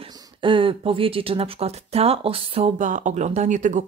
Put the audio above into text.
Powiedzieć, że na przykład ta osoba, oglądanie tego